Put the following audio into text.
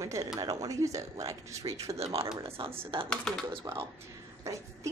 And I don't want to use it when I can just reach for the Modern Renaissance, so that one's gonna go as well. But I think